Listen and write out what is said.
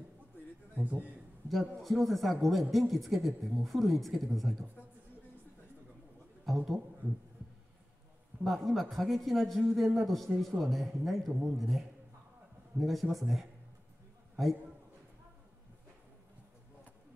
本当？じゃあ広瀬さんごめん、電気つけてって、もうフルにつけてくださいと。あ、本当？うん。まあ今過激な充電などしてる人はね、いないと思うんでね、お願いしますね。はい。